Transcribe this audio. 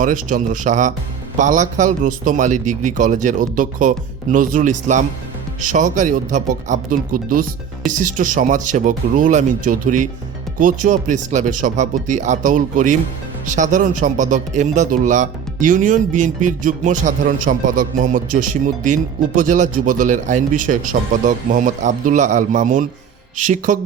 Naresh Chandra Saha, Palakhal Rostam Ali degree কলেজের অধ্যক্ষ নজরুল ইসলাম, সহকারী অধ্যাপক আব্দুল কুদ্দুস, বিশিষ্ট সমাজসেবক রুহুল আমিন চৌধুরী, কচুয়া প্রেস ক্লাবের সভাপতি আতাউল করিম, সাধারণ সম্পাদক এমদাদুল্লাহ, ইউনিয়ন বিএনপির যুগ্ম সাধারণ সম্পাদক মোহাম্মদ জসিমউদ্দিন, উপজেলা যুবদলের আইন বিষয়ক সম্পাদক মোহাম্মদ আবদুল্লাহ আল মামুন, শিক্ষক।